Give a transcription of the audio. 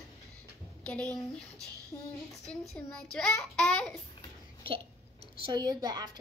Getting changed into my dress. Okay, show you the after.